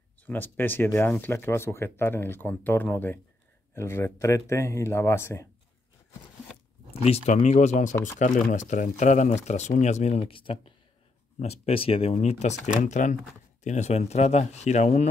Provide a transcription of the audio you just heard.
Es una especie de ancla que va a sujetar en el contorno de el retrete y la base. Listo, amigos, vamos a buscarle nuestra entrada, nuestras uñas. Miren, aquí están una especie de uñitas que entran. Tiene su entrada, gira uno.